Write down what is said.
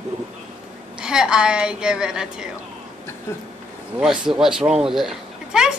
I give it a 2. What's wrong with it? It tastes